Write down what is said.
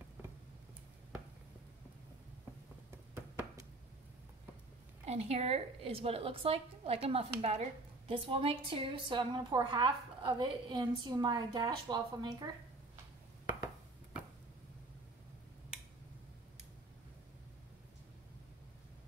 And here is what it looks like a muffin batter. This will make two, so I'm going to pour half of it into my Dash waffle maker.